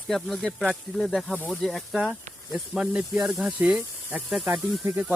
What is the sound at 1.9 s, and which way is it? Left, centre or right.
Speech, centre.